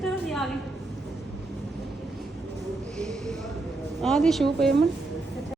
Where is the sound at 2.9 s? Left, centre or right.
Centre.